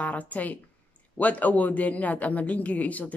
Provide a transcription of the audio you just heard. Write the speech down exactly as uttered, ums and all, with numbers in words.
Saaratay waad awoodeen inaad ama linkiga iisoo.